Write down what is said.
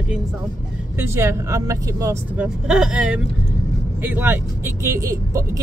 Leggings on, because yeah, I'm making most of them. It